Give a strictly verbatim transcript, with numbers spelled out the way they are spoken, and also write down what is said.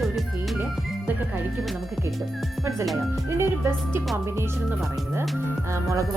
ഒരു ഫീല് ഇതൊക്കെ കഴിക്കുമ്പോൾ നമുക്ക് കിട്ടും. മനസ്സിലായോ? ഇതിന്റെ ഒരു ബെസ്റ്റ് കോമ്പിനേഷൻ എന്ന് പറയുന്നത് മുളക്.